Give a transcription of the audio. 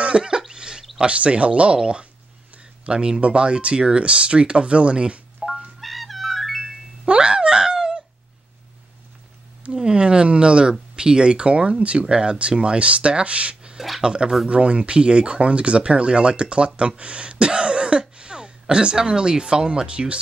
I should say hello. I mean bye-bye to your streak of villainy. And another pea acorn to add to my stash of ever-growing pea acorns, because apparently I like to collect them. I just haven't really found much use